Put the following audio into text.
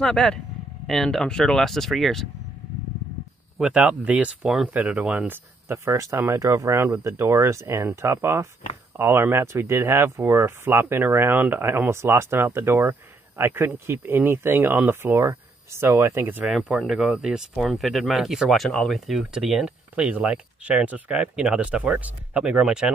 Not bad, and I'm sure it'll last us for years. Without these form-fitted ones, the first time I drove around with the doors and top off, all our mats we did have were flopping around. I almost lost them out the door. I couldn't keep anything on the floor, so I think it's very important to go with these form-fitted mats. Thank you for watching all the way through to the end. Please like, share, and subscribe. You know how this stuff works. Help me grow my channel.